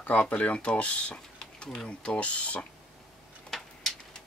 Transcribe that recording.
Kaapeli on tossa. Toi on tossa.